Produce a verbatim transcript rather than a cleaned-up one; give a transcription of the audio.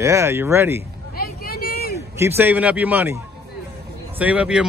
Yeah, you're ready. Hey, Kenny! Keep saving up your money. Save up your